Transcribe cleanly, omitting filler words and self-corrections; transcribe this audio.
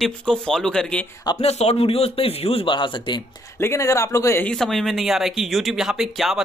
Tips को follow करके अपने शॉर्ट वीडियोस पे व्यूज बढ़ा सकते हैं। लेकिन अगर आप लोगों को यही समझ में नहीं आ रहा है कि यूट्यूब यहाँ पे क्या